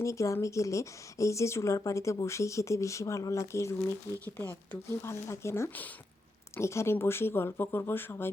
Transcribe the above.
গ্রামে গেলে এই যে চুলার বাড়িতে বসেই খেতে বেশি ভালো লাগে, রুমে গিয়ে খেতে একদমই ভালো লাগে না। এখানে বসেই গল্প করব সবাই।